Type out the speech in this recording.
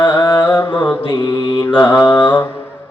Medina.